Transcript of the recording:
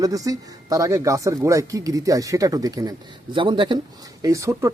দিচ্ছি, তার আগে গাছের গোড়ায় কি কি দিতে হয় সেটা একটু দেখে নেন। যেমন দেখেন, এই ছোট্ট।